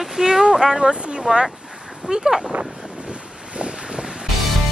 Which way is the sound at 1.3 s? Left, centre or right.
Right.